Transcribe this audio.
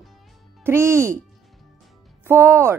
3, 4.